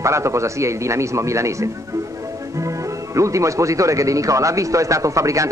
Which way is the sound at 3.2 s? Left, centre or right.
Right.